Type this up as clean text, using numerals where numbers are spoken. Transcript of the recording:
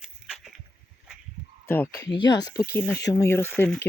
Так, я спокійна, що мої рослинки.